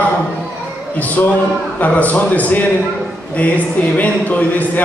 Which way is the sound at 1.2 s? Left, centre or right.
Left.